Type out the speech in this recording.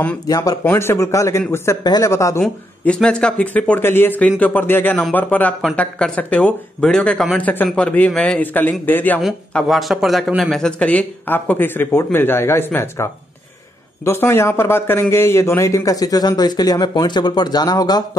हम यहाँ पर पॉइंट टेबल का, लेकिन उससे पहले बता दूं इस मैच का फिक्स रिपोर्ट के लिए स्क्रीन के ऊपर दिया गया नंबर पर आप कांटेक्ट कर सकते हो। वीडियो के कमेंट सेक्शन पर भी मैं इसका लिंक दे दिया हूं, आप व्हाट्सएप पर जाकर उन्हें मैसेज करिए, आपको फिक्स रिपोर्ट मिल जाएगा इस मैच का। दोस्तों यहाँ पर बात करेंगे ये दोनों ही टीम का सिचुएशन, तो इसके लिए हमें पॉइंट टेबल पर जाना होगा। तो